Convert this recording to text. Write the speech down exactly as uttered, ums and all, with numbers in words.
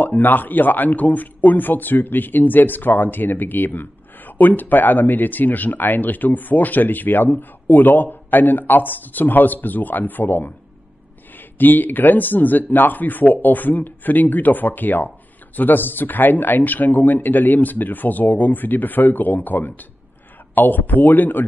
Nach ihrer Ankunft unverzüglich in Selbstquarantäne begeben und bei einer medizinischen Einrichtung vorstellig werden oder einen Arzt zum Hausbesuch anfordern. Die Grenzen sind nach wie vor offen für den Güterverkehr, sodass es zu keinen Einschränkungen in der Lebensmittelversorgung für die Bevölkerung kommt. Auch Polen und